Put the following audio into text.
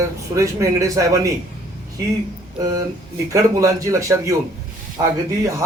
सुरेश मेंगडे साहेबांनी ही निखळ मुलांची लक्षात घेऊन अगदी हा.